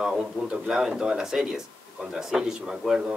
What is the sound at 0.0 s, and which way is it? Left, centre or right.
A man's voice, centre.